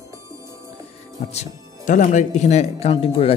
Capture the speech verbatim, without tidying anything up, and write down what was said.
আচ্ছা, তাহলে আমরা এখানে কাউন্টিং করে রাখি।